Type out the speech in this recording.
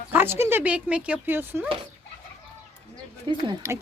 Kaç günde bir ekmek yapıyorsunuz? Biz mi?